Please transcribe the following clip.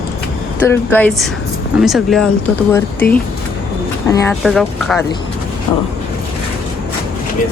तर गाईज, आम्ही सगळे आलतो वरती आणि आता जाऊ खाली. हो.